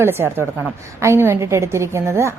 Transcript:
ചേർത്ത് കൊടുക്കണം. അതിന് വേണ്ടിയിട്ട് എടുത്തിരിക്കുന്നത്